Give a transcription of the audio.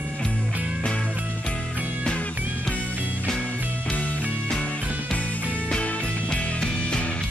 (no speech)